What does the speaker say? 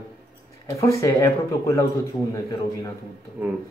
Forse è proprio quell'autotune che rovina tutto.